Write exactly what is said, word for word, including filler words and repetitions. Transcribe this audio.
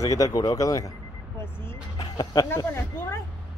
¿Se quita el cubrebocas, doña? Pues sí. ¿Una con el cubre?